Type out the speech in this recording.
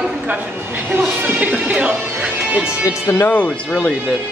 Concussion. What's the big deal? It's the nose, really, that.